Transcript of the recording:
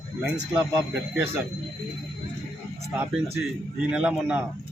Lions club of Ghatkesar స్థాపించి ఈ నెల మొన్న.